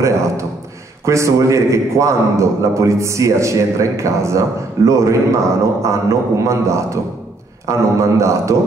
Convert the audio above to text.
Reato. Questo vuol dire che quando la polizia ci entra in casa, loro in mano hanno un mandato. Hanno un mandato.